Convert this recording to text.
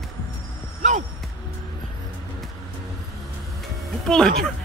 No! You pull it.